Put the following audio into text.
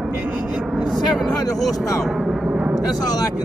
It's 700 horsepower. That's all I can.